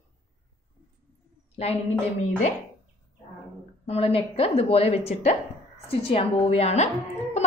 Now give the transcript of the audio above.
ലൈനിങ്ങിന്റെ മീതെ നമ്മൾ നെക്ക് ഇതുപോലെ വെച്ചിട്ട് സ്റ്റിച്ച് ചെയ്യാൻ പോവുകയാണ്. അപ്പം